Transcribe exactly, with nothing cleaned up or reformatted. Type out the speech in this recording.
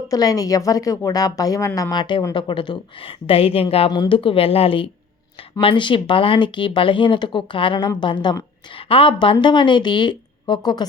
భక్తులైన ఎవరికి కూడా భయం అన్న మాటే ఉండకూడదు. ధైర్యంగా ముందుకు వెళ్ళాలి. మనిషి బలానికి బలహీనతకు కారణం బంధం. ఆ బంధం అనేది ఒక్కొక్క.